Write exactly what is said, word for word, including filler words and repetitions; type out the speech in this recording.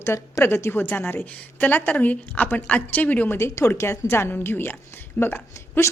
तर प्रगती होत जाणार आहे. चला तर हे आपण आजच्या व्हिडिओमध्ये थोडक्यात जाणून घेऊया. बघा, कृष्ण.